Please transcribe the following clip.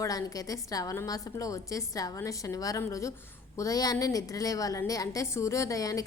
అయితే శ్రావణ మాసంలో వచ్చే శ్రావణ శనివారం రోజు ఉదయాన్నే నిద్రలేవాలండి. అంటే సూర్యోదయానికి.